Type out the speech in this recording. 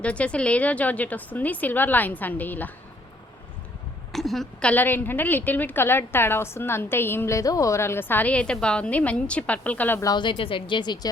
ఇది వచ్చేసి laser georgette వస్తుంది, సిల్వర్ లైన్స్ అండి. ఇలా కలర్ ఏంటంటే little bit colour తేడా వస్తుంది, అంతే, ఏం లేదు. ఓవరాల్గా సారీ అయితే బాగుంది. మంచి purple colour blouse అయితే సెట్ చేసి ఇచ్చారు.